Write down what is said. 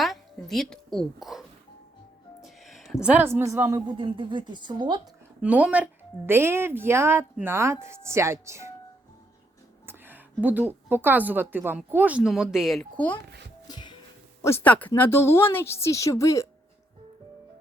Від УК. Зараз ми з вами будемо дивитись лот номер 19. Буду показувати вам кожну модельку. Ось так на долонечці, щоб ви